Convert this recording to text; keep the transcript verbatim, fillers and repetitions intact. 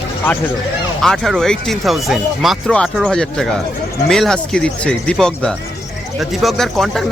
আঠেরো। আঠারো, eighteen thousand, মাত্র আঠারো হাজার টাকা মেল হাস্কি দিচ্ছে দীপক দা। তা দীপক দার কন্ট্যাক্ট।